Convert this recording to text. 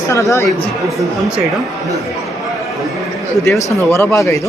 ದೇವಸ್ಥಾನದ ಒಂದು ಸೈಡು, ಇದು ದೇವಸ್ಥಾನದ ಹೊರಭಾಗ ಇದು.